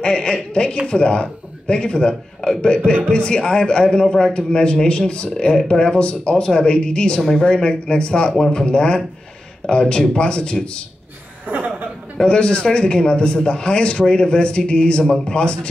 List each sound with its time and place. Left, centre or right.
0.0 s a man's voice: left
11.4 s chuckle: right
12.3 s a man's voice: left